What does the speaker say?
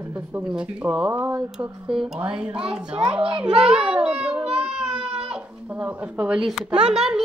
Tos ugnies. Oi, koksai. Oi, raudona. Palauk, aš pavalysiu tą.